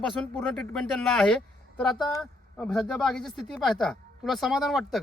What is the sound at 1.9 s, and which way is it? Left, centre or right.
Speech, centre.